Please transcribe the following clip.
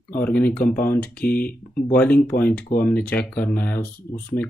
Organic compound की boiling point को हमने चेक करना है, उसमें।